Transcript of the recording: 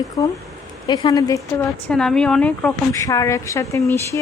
এখানে দেখতে পাচ্ছেন আমি অনেক রকম সার একসাথে মিশিয়ে।